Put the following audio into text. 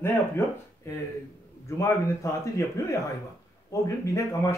Ne yapıyor? Cuma günü tatil yapıyor ya hayvan. O gün binek amaçlı.